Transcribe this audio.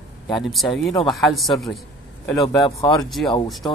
يعني مساويينه محل سري له باب خارجي أو شلون.